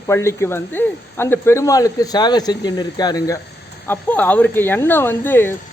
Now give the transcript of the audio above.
பள்ளிக்கு வந்து அந்த பெருமாளுக்கு சேவை செஞ்சுன்னு இருக்காருங்க. அப்போது அவருக்கு எண்ணம் வந்து